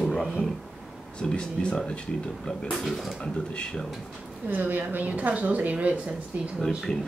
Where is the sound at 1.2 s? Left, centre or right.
Centre.